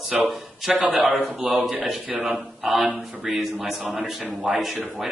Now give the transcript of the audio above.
So check out that article below, get educated on Febreze and Lysol, and understand why you should avoid